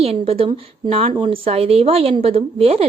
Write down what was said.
என்பதும் நான் உன் சாய்தேவா என்பதும் வேற.